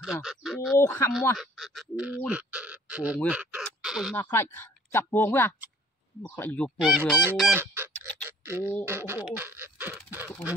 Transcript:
អូខំមកអូយពងវាអូយមកខ្លាចចាប់ពងវាមកខ្លាចយកពងវាអូយអូអូអូ។